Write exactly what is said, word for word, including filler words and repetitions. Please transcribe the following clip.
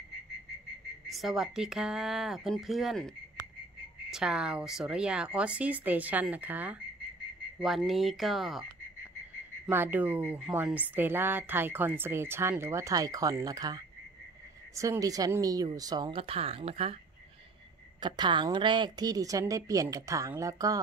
สวัสดีค่ะเพื่อนๆ ชาวโสรยาออสซี่สเตชันนะคะ วันนี้ก็มาดูมอนสเตล่าไทคอนเซเลชันหรือว่าไทคอนนะคะ ซึ่งดิฉันมีอยู่สองกระถางนะคะ กระถางแรกที่ดิฉันได้เปลี่ยนกระถางแล้วก็